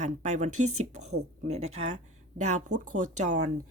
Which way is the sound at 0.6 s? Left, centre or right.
Right.